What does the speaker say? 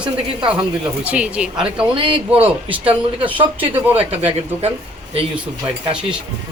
কিন্তু আলহামদুলিল্লাহ হয়েছে। জি। আরেকটা অনেক বড় ইস্টার্ন মল্লিকার সবচেয়ে বড় একটা ব্যাগের দোকান এই ইউসুফ ভাই কাশিস।